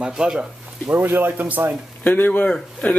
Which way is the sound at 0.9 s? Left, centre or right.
Right.